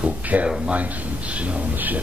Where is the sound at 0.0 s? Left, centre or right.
Right.